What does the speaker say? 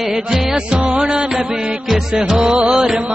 जिहा सोहना नबी किसे होर।